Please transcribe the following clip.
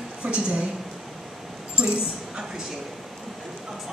For today, please. I appreciate it.